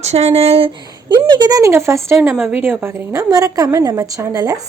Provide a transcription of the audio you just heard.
Channel. இன்றைக்கி தான் நீங்கள் ஃபஸ்ட் டைம் நம்ம வீடியோ பார்க்குறீங்கன்னா மறக்காமல் நம்ம சேனலை